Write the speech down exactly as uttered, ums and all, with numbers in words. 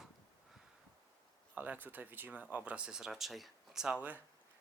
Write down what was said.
Ale jak tutaj widzimy, obraz jest raczej cały.